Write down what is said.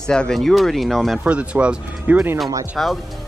7. You already know, man. For the 12s, you already know my child.